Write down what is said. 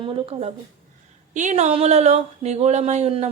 కలవు. ఈ నోములలో నిగూఢమై ఉన్న.